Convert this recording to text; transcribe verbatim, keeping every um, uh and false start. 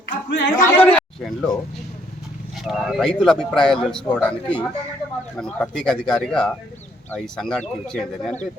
విషయంలో ఆ, రైతుల అభిప్రాయాలు తెలుసుకోవడానికి నన్ను ప్రత్యేక అధికారిగా ఆ, ఈ సంఘానికి వచ్చేయండి. అంటే.